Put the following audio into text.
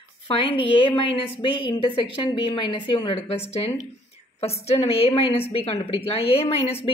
Find A minus B intersection B minus C உங்களோட question. First நம்ம ஏ minus B கண்டுபிடிக்கலாம். ஏ minus B.